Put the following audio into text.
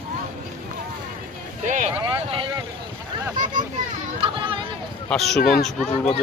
আশুগঞ্জ গরুর বাজার।